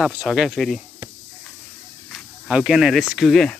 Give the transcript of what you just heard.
छ क्या फेरि। How can I rescue के?